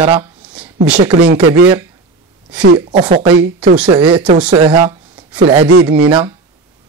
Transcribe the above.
بشكل كبير في أفق توسعها في العديد من.